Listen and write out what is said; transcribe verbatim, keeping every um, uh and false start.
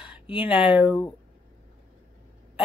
You know,